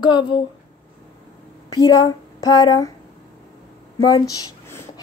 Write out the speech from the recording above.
Gobble, Pita, Pata, Munch.